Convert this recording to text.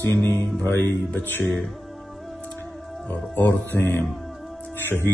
भाई, बच्चे और औरतें शहीद।